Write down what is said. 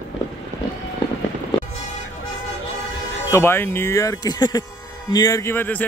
तो भाई new year की वजह से।